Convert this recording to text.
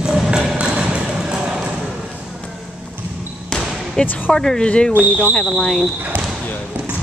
It's harder to do when you don't have a lane. Yeah, it is.